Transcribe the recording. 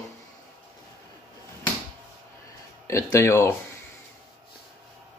Että joo.